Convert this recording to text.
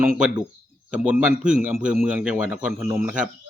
หนองปลาดุกตำบลบ้านพึ่งอำเภอเมืองจังหวัดนครพนมนะครับ